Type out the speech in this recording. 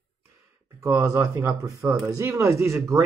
because I think I prefer those. Even though these are great.